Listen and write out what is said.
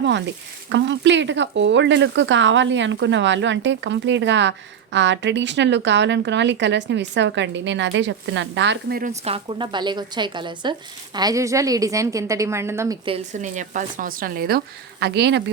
బాగుంది. కంప్లీట్గా old look కావాలి అనుకున్న వాళ్ళు, అంటే కంప్లీట్గా ట్రెడిషనల్ లుక్ కావాలనుకున్న వాళ్ళు ఈ కలర్స్ని మిస్ అవ్వకండి. నేను అదే చెప్తున్నాను. డార్క్ మెరూన్స్ కాకుండా భలేగా వచ్చాయి colours. As usual ఈ డిజైన్కి ఎంత డిమాండ్ ఉందో మీకు తెలుసు, నేను చెప్పాల్సిన అవసరం లేదు. అగైన్.